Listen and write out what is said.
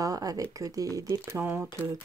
avec des plantes.